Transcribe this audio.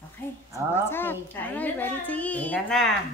Okay. So what's up? All right, ready to eat. Kainan na.